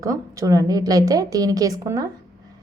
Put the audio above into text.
చూడండి, ఇట్లయితే దీనికి వేసుకున్న.